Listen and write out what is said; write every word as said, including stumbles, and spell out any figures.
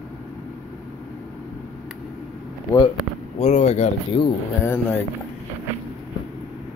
What, what do I gotta do, man? Like.